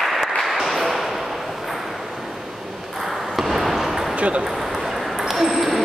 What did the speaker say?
Что там?